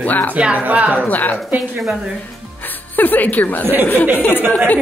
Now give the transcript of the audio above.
Wow. Yeah, wow. Wow. Thank your mother. Thank your mother. Thank your mother.